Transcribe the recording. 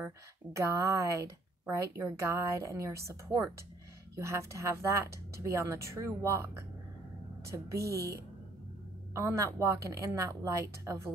Guide, right? Your guide and your support. You have to have that to be on the true walk, to be on that walk and in that light of